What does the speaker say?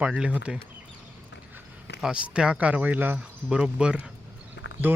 पाडले होते. आज त्या कारवाईला बरोबर 2.